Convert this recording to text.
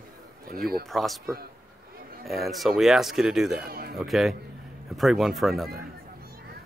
and you will prosper. And so we ask you to do that, okay? And pray one for another.